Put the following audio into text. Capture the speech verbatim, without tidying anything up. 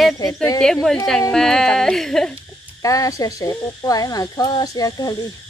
Tôi chế mua rằng mà. Cá sẽ sẽ có quay mà khó sẽ cái đi.